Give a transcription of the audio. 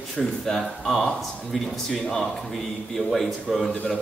Truth that art and really pursuing art can really be a way to grow and develop.